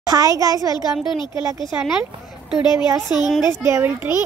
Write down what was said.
Hi guys, welcome to Nikki Lucky channel. Today we are seeing this devil tree.